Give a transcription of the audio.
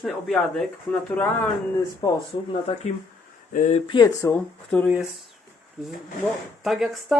Obiadek w naturalny sposób na takim piecu, który jest no, tak jak stary.